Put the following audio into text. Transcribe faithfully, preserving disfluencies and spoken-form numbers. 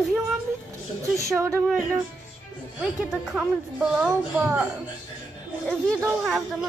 If you want me to show them right now, make it the comments below, but if you don't have them.